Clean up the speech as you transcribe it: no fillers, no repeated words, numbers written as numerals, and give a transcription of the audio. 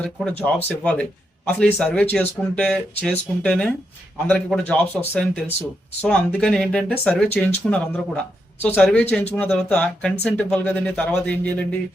కూడా జాబ్స్ ఇవ్వాలి. అసలు ఈ సర్వే చేసుకుంటేనే అందరికీ కూడా జాబ్స్ వస్తాయని తెలుసు. సో అందుకని ఏంటంటే సర్వే చేయించుకున్నారు అందరూ కూడా. సో సర్వే చేయించుకున్న తర్వాత కన్సెంట్ ఇవ్వాలి కదండి. తర్వాత ఏం చేయాలండి?